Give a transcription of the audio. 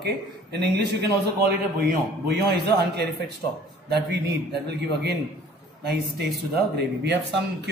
Okay, in English you can also call it a bouillon. Bouillon is the unclarified stock that we need, that will give again nice taste to the gravy. We have some